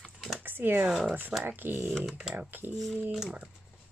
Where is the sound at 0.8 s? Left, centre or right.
Centre.